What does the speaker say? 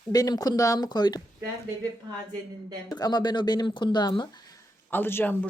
Benim kundağımı koyduk. Ben bebepazeninden Ama ben o benim kundağımı alacağım.